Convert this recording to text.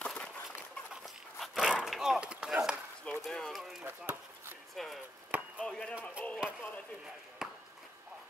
Oh! Slow it down. Take your time. Oh, you got it on my. Oh, I saw that too.